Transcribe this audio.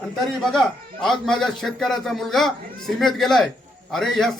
आणि तरी बघा, आज माझ्या शेतकऱ्याचा मुलगा सीमेत गेलाय. अरे, ह्या.